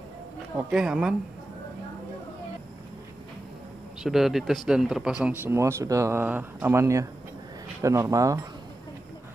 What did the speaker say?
Oke, aman. Sudah dites dan terpasang semua, sudah aman ya, dan normal.